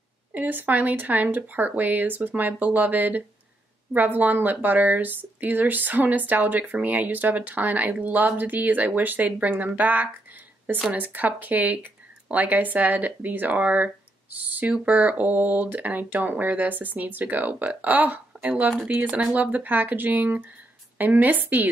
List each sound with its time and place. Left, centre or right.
0.3 s a woman's voice: right